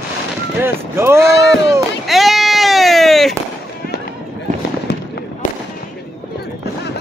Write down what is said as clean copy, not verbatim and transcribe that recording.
Let's go! Hey!